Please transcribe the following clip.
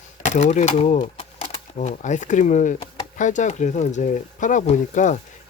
겨울에도 아이스크림을 팔자 그래서 이제 팔아 보니까.